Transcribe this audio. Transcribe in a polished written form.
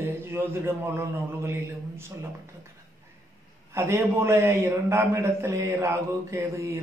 ஜோதிட மூல நூல்களிலும் சொல்லப்பட்டிருக்கிறது. அதே போல இரண்டாம் இடத்திலே ராகு கேது.